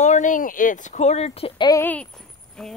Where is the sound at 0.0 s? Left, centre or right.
Left.